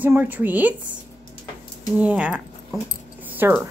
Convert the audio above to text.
Some more treats? Yeah. Oh, sir.